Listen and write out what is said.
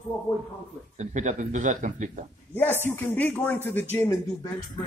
To avoid conflict. Они хотят избежать конфликта. Yes, you can be going to the gym and do bench press.